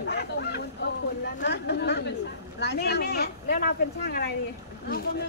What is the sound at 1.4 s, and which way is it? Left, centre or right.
Speech, left.